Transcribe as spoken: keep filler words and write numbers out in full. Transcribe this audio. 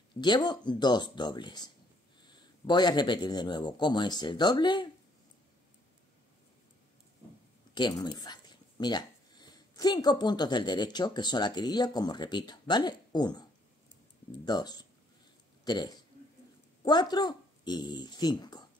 Llevo dos dobles. Voy a repetir de nuevo cómo es el doble, que es muy fácil. Mirad, cinco puntos del derecho, que son la tirilla, como repito, ¿vale? uno, dos, tres, cuatro y cinco.